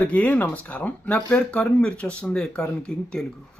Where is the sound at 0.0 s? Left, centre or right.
Left.